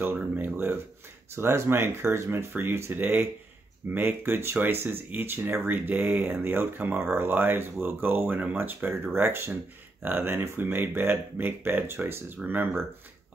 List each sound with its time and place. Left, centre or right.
0.0 s speech: right
1.3 s speech: right